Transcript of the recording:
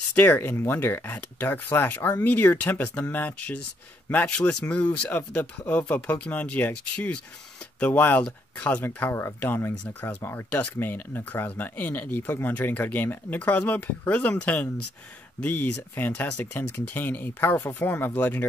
Stare in wonder at Dark Flash or Meteor Tempest, the matchless moves of a Pokemon GX. Choose the wild cosmic power of Dawn Wings Necrozma or Duskmane Necrozma in the Pokemon Trading Card Game Necrozma Prism Tins. These fantastic tins contain a powerful form of legendary